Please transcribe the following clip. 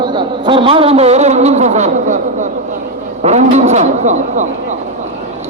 Sir மாடு வந்து ஒரு 2 நிமிஷம் சார், ஒரு 2 நிமிஷம்.